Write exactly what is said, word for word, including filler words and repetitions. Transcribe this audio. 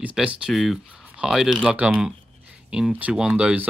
It's best to hide it like um into one of those.